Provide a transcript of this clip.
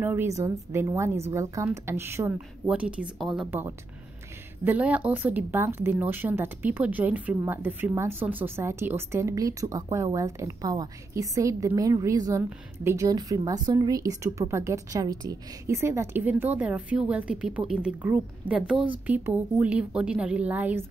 No reasons, then one is welcomed and shown what it is all about. The lawyer also debunked the notion that people join the Freemason Society ostensibly to acquire wealth and power. He said the main reason they joined Freemasonry is to propagate charity. He said that even though there are few wealthy people in the group, there are those people who live ordinary lives.